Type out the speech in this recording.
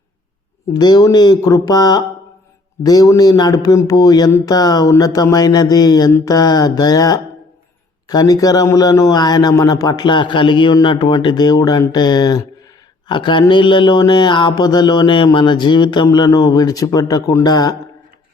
దేవుని కృప, దేవుని నడిపింపు ఎంత ఉన్నతమైనది, ఎంత దయ కనికరములను ఆయన మన పట్ల కలిగి ఉన్నటువంటి దేవుడు అంటే, ఆ కన్నీళ్ళలోనే ఆపదలోనే మన జీవితంలో విడిచిపెట్టకుండా.